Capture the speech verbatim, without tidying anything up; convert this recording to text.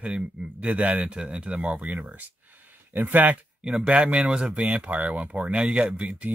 did that into, into the Marvel Universe. In fact, you know, Batman was a vampire at one point. Now you got